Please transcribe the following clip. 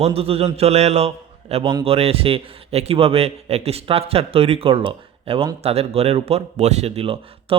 বন্ধু দুজন চলে এলো এবং ঘরে এসে একইভাবে একটি স্ট্রাকচার তৈরি করলো এবং তাদের ঘরের উপর বসিয়ে দিল। তো।